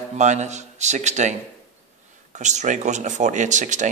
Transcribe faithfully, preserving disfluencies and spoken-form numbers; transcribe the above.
Minus sixteen, because three goes into forty-eight sixteen.